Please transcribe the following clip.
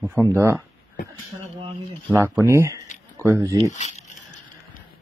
ꯃꯐꯝꯗ ꯂꯥꯛꯄꯅꯤ ꯑꯩꯈꯣꯏ ꯍꯧꯖꯤꯛ꯫